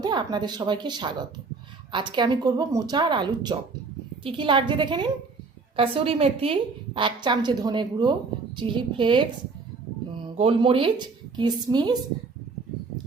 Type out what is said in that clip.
আপনাদের সবাইকে স্বাগত। আজকে আমি করব মোচা আর আলুর চপ। কী কী লাগছে দেখে নিন। কাসুরি মেথি, 1 চামচে ধনে গুঁড়ো, চিলি ফ্লেক্স, গোলমরিচ, কিশমিশ।